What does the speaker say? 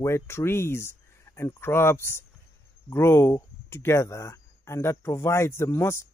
Where trees and crops grow together, and that provides the most